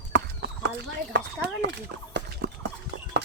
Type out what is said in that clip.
খালবারে ঘাস খাবে নাকি?